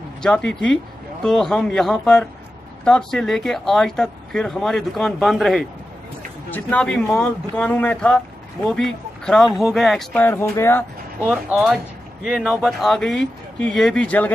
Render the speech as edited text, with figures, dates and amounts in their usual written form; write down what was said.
जाती थी। तो हम यहाँ पर तब से लेके आज तक फिर हमारी दुकान बंद रहे। जितना भी माल दुकानों में था वो भी ख़राब हो गया, एक्सपायर हो गया और आज ये नौबत आ गई कि ये भी जल गया।